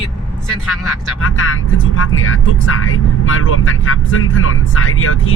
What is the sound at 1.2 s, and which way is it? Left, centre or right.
Speech, left.